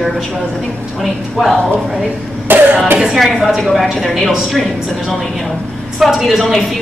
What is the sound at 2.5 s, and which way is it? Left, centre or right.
Speech, right.